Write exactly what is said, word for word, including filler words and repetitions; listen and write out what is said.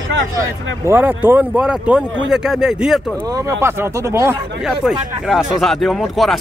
Bora, Tony, bora, Tony, cuida que é meio-dia, Tony. Ô, meu patrão, tudo bom? E aí, pois? Graças a Deus, mundo coração.